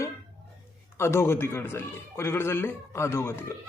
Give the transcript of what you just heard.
अधोगतीकडे चालली. कोणीकडे चालली? अधोगतीकडे.